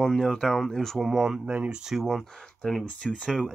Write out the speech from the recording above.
1-0 down, it was 1-1, then it was 2-1, then it was 2-2.